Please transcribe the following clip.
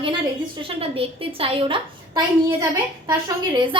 না, রেজিস্ট্রেশনটা দেখতে চাই ওরা, তাই নিয়ে যাবে। তার সঙ্গে।